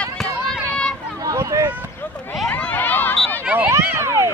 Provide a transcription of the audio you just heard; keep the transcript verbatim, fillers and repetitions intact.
Bote. No.